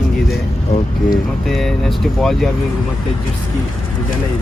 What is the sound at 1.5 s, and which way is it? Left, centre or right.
Speech, centre.